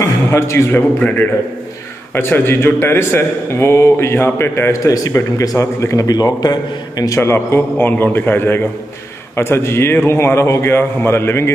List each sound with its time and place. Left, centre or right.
0.0 s a sound: left
0.7 s a man's voice: left
4.7 s a man's voice: left
6.0 s a man's voice: left
7.2 s a man's voice: left